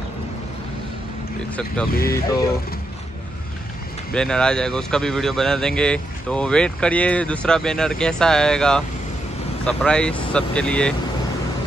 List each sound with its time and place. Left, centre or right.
1.9 s speech: left
4.1 s speech: centre